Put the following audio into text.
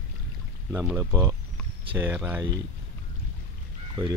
നമ്മളിപ്പോൾ ചേറായി ഒരു